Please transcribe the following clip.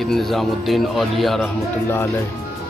निज़ामुद्दीन औलिया रहमतुल्लाह अलैह।